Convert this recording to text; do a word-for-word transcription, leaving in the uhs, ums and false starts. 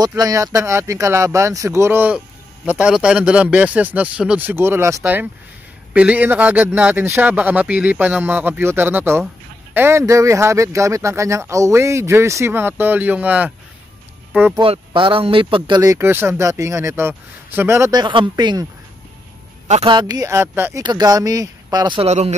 Bot lang yata ang ating kalaban. Siguro natalo tayo ng dalawang beses na sunod siguro last time. Piliin na kagad natin siya. Baka mapili pa ng mga computer na to. And there we have it. Gamit ng kanyang away jersey mga tol. Yung uh, purple. Parang may pagka-Lakers ang datingan nito. So meron tayong Kakampink Akagi at uh, Ikagami para sa larong.